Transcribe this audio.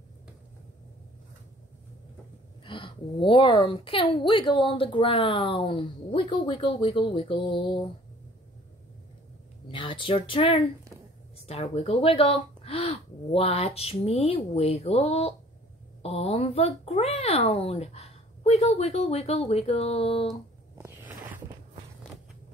Worm can wiggle on the ground. Wiggle, wiggle, wiggle, wiggle. Now it's your turn. Start wiggle, wiggle. Watch me wiggle on the ground. Wiggle, wiggle, wiggle, wiggle.